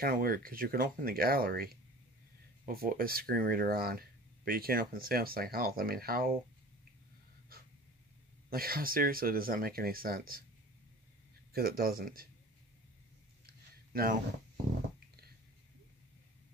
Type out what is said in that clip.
Kind of weird because you can open the gallery with a screen reader on, but you can't open Samsung Health. I mean, how seriously does that make any sense? Because it doesn't. Now,